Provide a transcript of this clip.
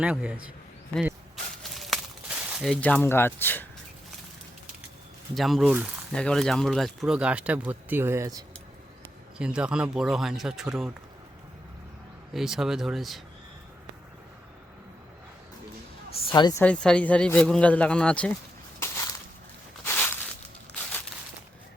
অনেক হয়ে আছে। এই জাম গাছ, জামরুল, যাকে বলে জামরুল গাছ, পুরো গাছটা ভর্তি হয়ে আছে, কিন্তু এখনো বড় হয়নি, সব ছোটো ছোটো, এই সবে ধরেছে। সারি সারি সারি সারি বেগুন গাছ লাগানো আছে।